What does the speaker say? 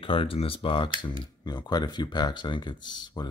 Cards in this box and, you know, quite a few packs. I think it's, what